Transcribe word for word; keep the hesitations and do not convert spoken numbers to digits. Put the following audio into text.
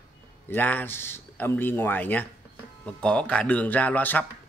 Ra âm ly ngoài nha. Và có cả đường ra loa sub.